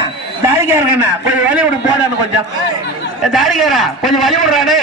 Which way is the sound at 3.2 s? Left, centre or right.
Centre.